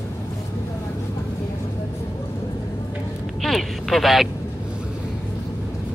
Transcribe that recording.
Hiss på väg.